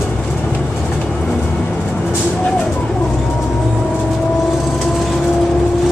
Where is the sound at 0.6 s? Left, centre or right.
Centre.